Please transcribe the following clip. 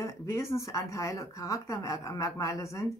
Wesensanteile, Charaktermerkmale sind.